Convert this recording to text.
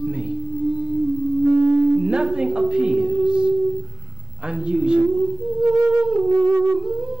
Me. Nothing appears unusual.